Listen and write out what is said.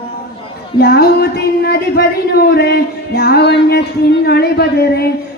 ലാഹൂത്തിനധിപതിനൂറ് ലാവണ്യത്തിനൊളിപതിറെ.